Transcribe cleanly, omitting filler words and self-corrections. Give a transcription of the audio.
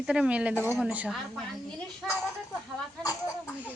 ভিতরে মেলে দেবো ওখানে সব।